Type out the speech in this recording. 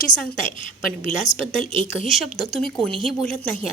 सांगताय, पण विलासबद्दल एकही शब्द तुम्ही कोणीही बोलत नाही.